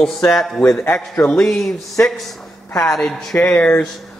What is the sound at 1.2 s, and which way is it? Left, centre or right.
A man's voice, centre.